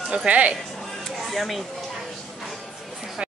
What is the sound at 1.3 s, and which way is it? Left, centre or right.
Speech, centre.